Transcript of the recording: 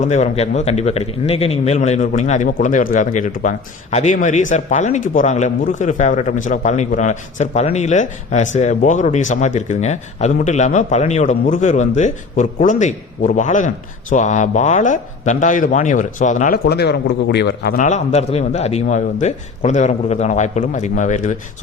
குழந்தை வரம் கேட்கும்போது கண்டிப்பாக கிடைக்கும். இன்றைக்கி நீங்கள் மேல்மலையனூர் போனீங்கன்னா அதிகமாக குழந்தை வரத்துக்காக தான் கேட்டுட்டு இருப்பாங்க. அதே மாதிரி சார் பழனிக்கு போகிறாங்களே, முருகர் ஃபேவரட் அப்படின்னு சொல்ல பழனிக்கு போகிறாங்களே சார், பழனியில் போகருடைய சமாதி இருக்குதுங்க. அது மட்டும் இல்லாமல் பழனியோட முருகர் வந்து ஒரு குழந்தை, ஒரு பாலகன். ஸோ பால தண்டாயுத பாணி அவர். ஸோ அதனால குழந்தை வரம் கொடுக்கக்கூடியவர். அதனால அந்த இடத்துலையும் வந்து அதிகமாகவே வந்து குழந்தை வரம் கொடுக்கறதுக்கான வாய்ப்புகளும் அதிகமாகவே இருக்குது.